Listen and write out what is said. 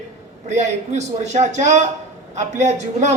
पण या 21 वर्षाच्या आपल्या जीवनामध्ये.